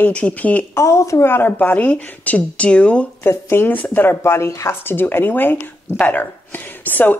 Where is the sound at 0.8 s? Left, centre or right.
Left.